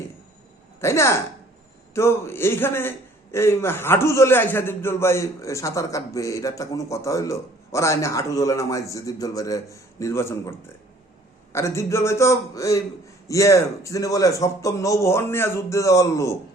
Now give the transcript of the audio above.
তাই না? তো এইখানে এই হাঁটু জলে আইসা ডিপজল ভাই সাঁতার কাটবে, এটা একটা কোনো কথা হইলো? ওরা এনে হাঁটু জলে নামাইছে ডিপজল ভাইরে নির্বাচন করতে। আরে ডিপজল ভাই তো এই ইয়ে কি জানি বলে সপ্তম নৌবহর নিয়ে যুদ্ধে যাওয়ার লোক।